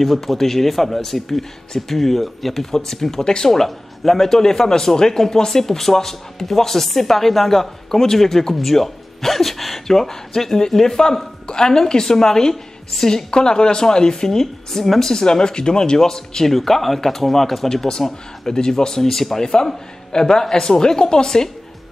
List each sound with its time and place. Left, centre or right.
0.0 s speech: centre
2.6 s speech: centre
9.8 s speech: centre
16.4 s speech: centre
17.6 s speech: centre
19.0 s speech: centre
19.4 s speech: left